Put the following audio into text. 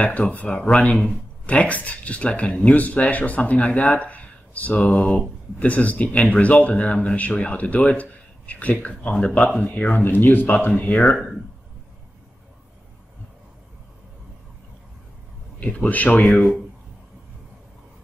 Of running text, just like a news flash or something like that. So this is the end result, and then I'm going to show you how to do it. If you click on the button here, on the news button here, it will show you.